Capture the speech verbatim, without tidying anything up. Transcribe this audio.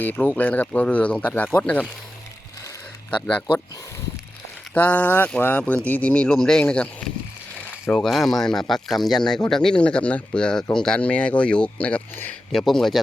ปลูกเลยนะครับ ก็คือเราต้องตัดรากกดนะครับ ตัดรากกด ถ้าว่าพื้นที่ที่มีลมแรงนะครับ เราก็หาไม้มาปักคำยันให้เขาดักนิดนึงนะครับนะเพื่อโครงการไม่ให้เขาอยู่นะครับ เดี๋ยวผมก็จะ